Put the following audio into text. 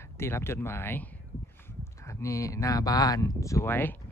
ที่รับจดหมาย ครับนี่หน้าบ้านสวย